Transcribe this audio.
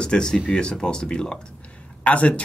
This CPU is supposed to be locked. As it